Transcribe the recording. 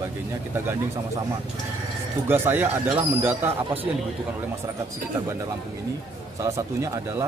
Sebagainya, kita gandeng sama-sama. Tugas saya adalah mendata apa sih yang dibutuhkan oleh masyarakat sekitar Bandar Lampung ini. Salah satunya adalah